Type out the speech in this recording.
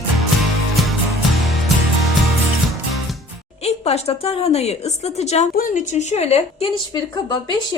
İlk başta tarhanayı ıslatacağım. Bunun için şöyle geniş bir kaba 5